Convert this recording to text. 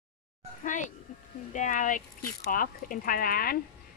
Hi, they are like peacock in Thailand.